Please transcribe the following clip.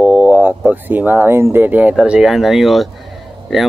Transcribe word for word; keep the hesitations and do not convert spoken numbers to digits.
Aproximadamente tiene que estar llegando, amigos. Le